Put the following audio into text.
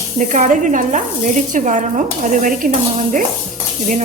இந்த கடுகு நல்லா வெடித்து வரணும். அது வரைக்கும் நம்ம வந்து இதை.